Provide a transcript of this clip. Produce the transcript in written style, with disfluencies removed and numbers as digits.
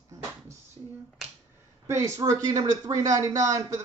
Base rookie number 399 for the